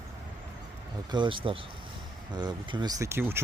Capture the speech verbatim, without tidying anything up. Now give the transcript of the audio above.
Arkadaşlar, bu kümesteki uçum